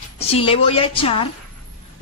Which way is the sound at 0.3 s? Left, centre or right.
Centre.